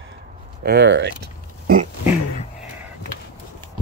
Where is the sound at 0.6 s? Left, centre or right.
Right.